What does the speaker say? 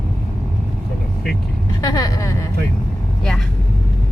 Kona keiki. Taina. Yeah.